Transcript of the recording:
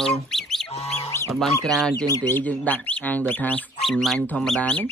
អត់បានក្រាលអញ្ចឹងទេយើងដាក់អាងទៅថាសំណាញ់ធម្មតាហ្នឹង។